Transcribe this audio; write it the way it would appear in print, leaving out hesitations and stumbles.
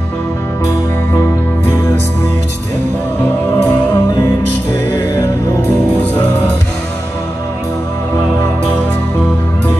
Wirst nicht dämmern in sternloser Nacht.